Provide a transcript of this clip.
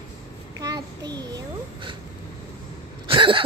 Katil.